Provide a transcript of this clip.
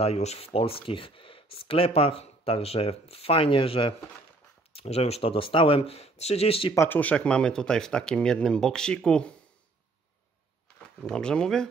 Już w polskich sklepach, także fajnie, że już to dostałem. 30 paczuszek mamy tutaj w takim jednym boksiku. Dobrze mówię?